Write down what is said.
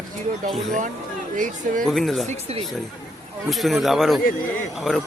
গোবিন্দদা, sorry, Pushpendu আবারও আবারও।